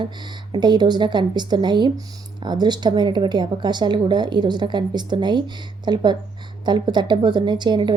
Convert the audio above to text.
అంటే ఈ రోజున కనిపిస్తున్నాయి. అదృష్టమైనటువంటి అవకాశాలు కూడా ఈ రోజున కనిపిస్తున్నాయి. తలుపు తట్టబోతున్నాయి. చేయనటువంటి.